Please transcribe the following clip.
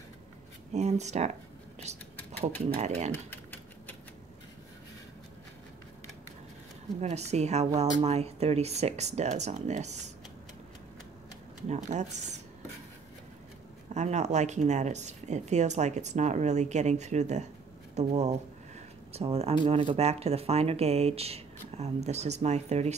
And start just poking that in. I'm going to see how well my 36 does on this. Now I'm not liking that. It feels like it's not really getting through the wool. So I'm going to go back to the finer gauge. This is my 36.